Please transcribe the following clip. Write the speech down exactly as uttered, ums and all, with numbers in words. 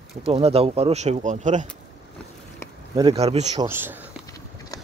უკვე უნდა დავუყარო, შევიყვანო, თორე მერე გარბის შორს.